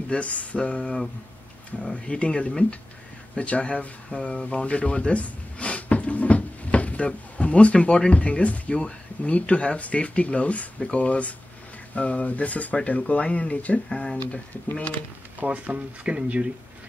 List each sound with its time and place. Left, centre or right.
0.1 s speech: left
15.4 s speech: right